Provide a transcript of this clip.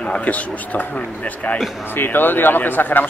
Ah, qué susto. De Sky, ¿no? Sí, todos digamos que exageramos.